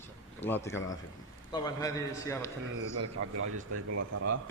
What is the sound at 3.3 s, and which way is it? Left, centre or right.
A man's voice, right.